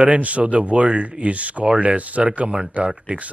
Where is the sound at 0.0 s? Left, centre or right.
Right.